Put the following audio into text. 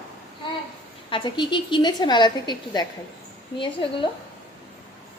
হ্যাঁ। আচ্ছা, কি কি কিনেছে মেলা থেকে একটু দেখাই, নিয়ে এসো এগুলো।